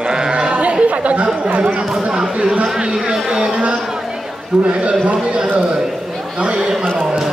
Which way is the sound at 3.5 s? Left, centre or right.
Right.